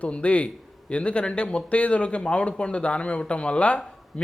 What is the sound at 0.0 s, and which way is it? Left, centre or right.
Speech, left.